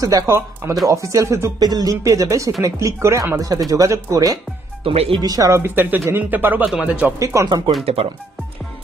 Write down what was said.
দেখো, আমাদের official Facebook পেজের লিঙ্ক পেয়ে যাবে, সেখানে ক্লিক করে আমাদের সাথে যোগাযোগ করে তোমরা এই বিষয়ে আরো বিস্তারিত জেনে নিতে পারো বা তোমাদের জবটি কনফার্ম করে নিতে পারো।